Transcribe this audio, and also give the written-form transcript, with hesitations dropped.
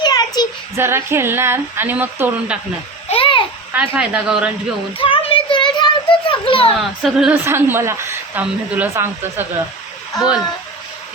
जरा खेळणार आणि मग तोडून टाकणार. काय फायदा गौरांश घेऊन? थांब, मी तुला सांगतो सगळं. हा, सगळं सांग मला. थांब, मी तुला सांगतो सगळं. बोल.